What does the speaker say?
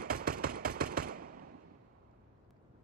(no speech)